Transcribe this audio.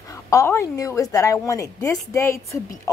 All I knew is that I wanted this day to be